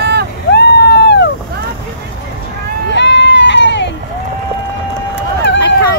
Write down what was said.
Woo! Yay! I can't.